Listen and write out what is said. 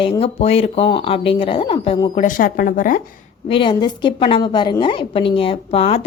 எங்கே போயிருக்கோம் அப்படிங்கிறத நான் இப்போ உங்கள் கூட ஷேர் பண்ண போகிறேன். வீடியோ வந்து ஸ்கிப் பண்ணாமல் பாருங்கள். இப்போ நீங்கள் பார்த்து.